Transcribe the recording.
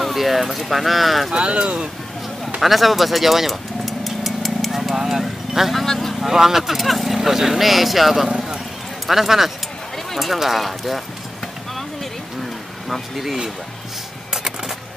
Dia masih panas. Malu. Panas apa bahasa Jawanya, Bang? Apa hangat? Hah? Hangat. Oh, hangat. Bahasa Indonesia, Bang. Panas-panas. Masa nggak ada? Mamam sendiri. Mamam sendiri, Mbak.